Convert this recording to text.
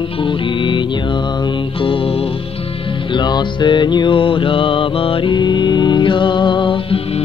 Curiñanco, la Señora María.